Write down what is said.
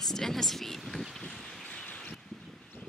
And his feet.